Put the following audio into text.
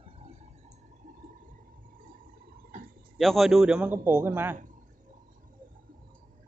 เดี๋ยวคอยดูเดี๋ยวมันก็โผล่ขึ้นมา